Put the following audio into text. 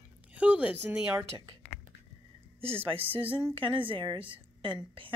Who Lives in the Arctic? This is by Susan Canizares and